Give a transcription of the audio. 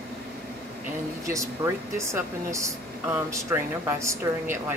And you just break this up in this strainer by stirring it like